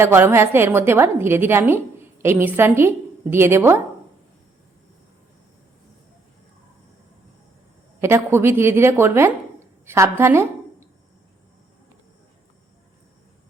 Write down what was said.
গরম হয়ে আসলে এর মধ্যে এবার ধীরে ধীরে আমি এই মিশ্রণটি দিয়ে দেব। এটা খুবই ধীরে ধীরে করবেন, সাবধানে।